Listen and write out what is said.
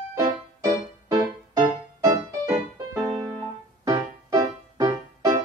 (no speech)